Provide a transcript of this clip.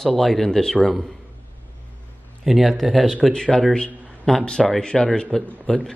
Of light in this room, and yet it has good shutters. Not, I'm sorry, shutters, but